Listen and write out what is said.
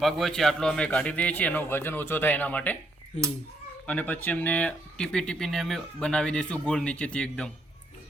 ભાગ હોય છે આટલો અમે કાઢી દઈએ છીએ, એનો વજન ઓછો થાય એના માટે. અને પછી એમને ટીપી ટીપીને અમે બનાવી દઈશું ગોળ નીચેથી એકદમ.